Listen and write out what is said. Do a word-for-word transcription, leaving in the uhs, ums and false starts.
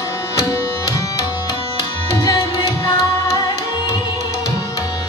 जनकारी।